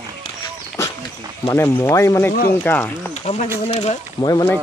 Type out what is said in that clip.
Mane moi mane kingka. Moi mane.